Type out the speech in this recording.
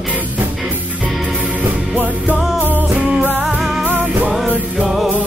What goes around, what goes.